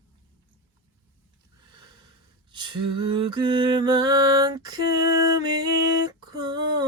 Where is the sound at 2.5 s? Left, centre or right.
Centre.